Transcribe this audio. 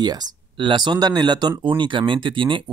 Días. La sonda Nelaton únicamente tiene